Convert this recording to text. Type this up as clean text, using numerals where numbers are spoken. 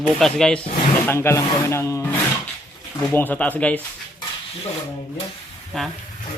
Bukas guys, tatanggal lang kami ng bubong sa taas guys. Di ba ba ngayon yan? Ha?